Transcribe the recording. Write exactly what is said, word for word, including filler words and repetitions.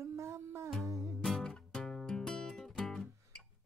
My mind.